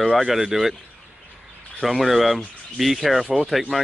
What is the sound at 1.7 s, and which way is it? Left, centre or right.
Speech, centre.